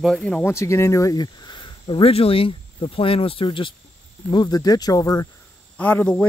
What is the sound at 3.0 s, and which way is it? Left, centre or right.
Speech, left.